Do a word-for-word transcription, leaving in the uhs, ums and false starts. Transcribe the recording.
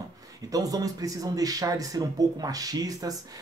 Então os homens precisam deixar de ser um pouco machistas.